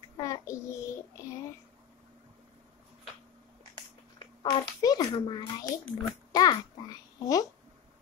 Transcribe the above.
का ये है। और फिर हमारा एक भुट्टा आता है।